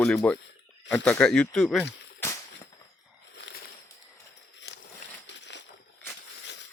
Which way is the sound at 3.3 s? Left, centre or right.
Left.